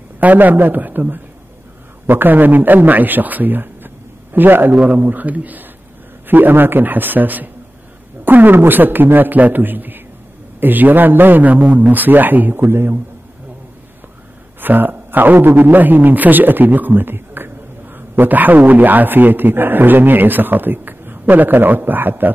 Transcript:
آلام لا تحتمل، وكان من ألمع الشخصيات. جاء الورم الخليس في أماكن حساسة، كل المسكنات لا تجدي، الجيران لا ينامون من صياحه كل يوم. فأعوذ بالله من فجأة نقمتك وتحول عافيتك وجميع سخطك، ولك العتبى حتى.